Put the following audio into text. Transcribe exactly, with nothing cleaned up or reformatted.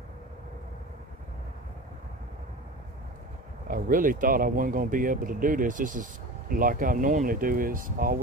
I really thought I wasn't gonna be able to do this. This is like I normally do, is always.